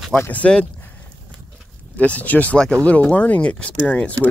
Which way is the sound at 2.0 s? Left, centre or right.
Left.